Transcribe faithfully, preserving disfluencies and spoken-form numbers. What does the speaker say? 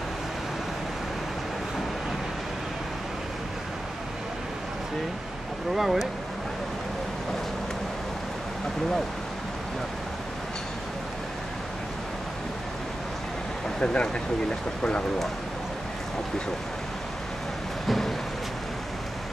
Sí, aprobado, ¿eh? Aprobado. Ya. Tendrán que subir estos con la grúa al piso.